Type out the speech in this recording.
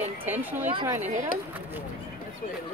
Intentionally trying to hit him?